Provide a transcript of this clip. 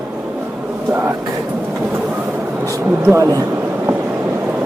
Так. Пішли далі.